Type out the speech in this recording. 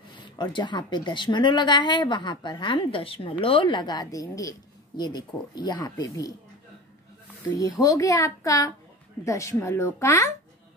और जहाँ पे दशमलव लगा है वहाँ पर हम दशमलव लगा देंगे। ये देखो यहाँ पे भी, तो ये हो गया आपका दशमलव का।